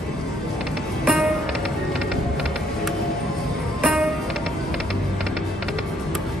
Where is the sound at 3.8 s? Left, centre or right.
Centre.